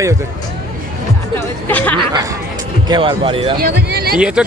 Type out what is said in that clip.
Usted? Qué barbaridad. Y esto.